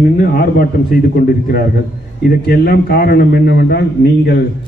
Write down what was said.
நின்று ஆர்ப்பாட்டம் செய்து கொண்டிருக்கிறார்கள். இதற்கெல்லாம் காரணம் என்னவென்றால் நீங்கள்.